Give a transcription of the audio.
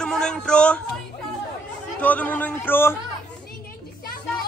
Todo mundo entrou. Todo mundo entrou.